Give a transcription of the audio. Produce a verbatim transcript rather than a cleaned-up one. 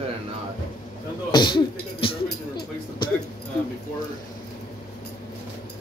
Better not. Nando, I want you to take out the garbage and replace the bag um, before.